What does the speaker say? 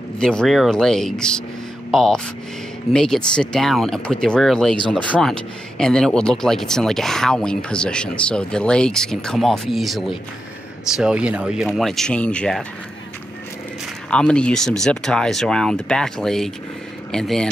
The rear legs off, make it sit down and put the rear legs on the front, and then it would look like it's in like a howling position, so the legs can come off easily. So, you know, you don't want to change that. I'm going to use some zip ties around the back leg, and then